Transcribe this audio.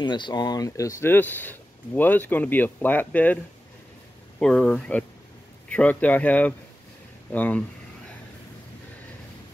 This on is this was going to be a flatbed for a truck that I have.